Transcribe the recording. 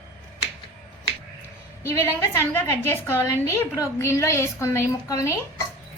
ఈ విధంగా సన్నగా కట్ చేసుకోవాలండి. ఇప్పుడు ఒక గిన్నెలో వేసుకుందాం ఈ ముక్కల్ని.